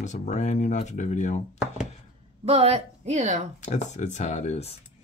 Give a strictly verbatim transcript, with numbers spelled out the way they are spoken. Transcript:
It's a brand new Nacho Day video. But, you know. It's, it's how it is.